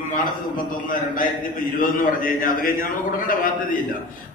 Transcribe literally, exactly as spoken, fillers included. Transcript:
March മുപ്പത്തൊന്ന് രണ്ടായിരത്തി ഇരുപതെന്ന് പറഞ്ഞു കഴിഞ്ഞാൽ അത് കഴിഞ്ഞ് നമ്മൾ കൊടുക്കേണ്ട ബാധ്യതയില്ല.